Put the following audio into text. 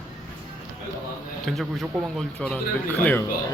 된장국이 조그만 걸 줄 알았는데 크네요.